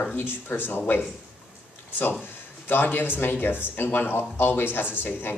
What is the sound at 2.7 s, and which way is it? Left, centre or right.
Speech, left.